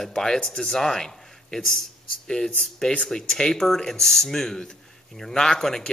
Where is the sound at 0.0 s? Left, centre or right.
Centre.